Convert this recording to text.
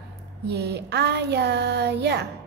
Y A ya ya.